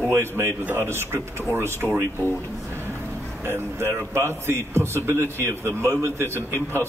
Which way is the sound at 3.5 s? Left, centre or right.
Right.